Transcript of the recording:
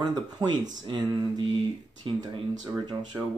One of the points in the Teen Titans original show.